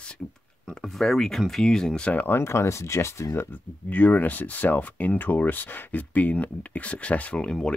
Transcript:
Very confusing. So I'm kind of suggesting that Uranus itself in Taurus is being successful in what